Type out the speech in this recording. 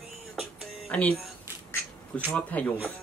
อันนี้ กูชอบแทยง